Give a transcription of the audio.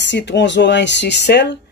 Sitwon, zoranj si, sèl.